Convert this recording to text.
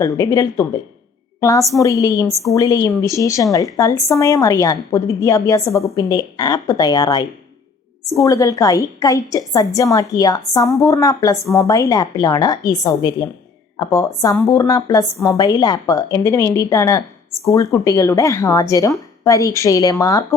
വിരൽത്തുമ്പിൽ. ക്ലാസ് മുറിയിലെയും സ്കൂളിലെയും വിശേഷങ്ങൾ തത്സമയം അറിയാൻ പൊതുവിദ്യാഭ്യാസ വകുപ്പിന്റെ ആപ്പ് തയ്യാറായി. സ്കൂളുകൾക്കായി കൈറ്റ് സജ്ജമാക്കിയ സമ്പൂർണ്ണ പ്ലസ് മൊബൈൽ ആപ്പിലാണ് ഈ സൗകര്യം. അപ്പോൾ സമ്പൂർണ്ണ plus mobile app എന്തിനു വേണ്ടിയിട്ടാണ്? സ്കൂൾ കുട്ടികളുടെ ഹാജരും പരീക്ഷയിലെ മാർക്കും.